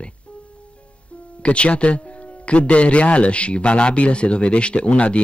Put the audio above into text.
Căci iată cât de reală și valabilă se dovedește una din